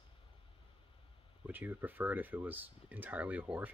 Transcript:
Would you have preferred if it was entirely a horror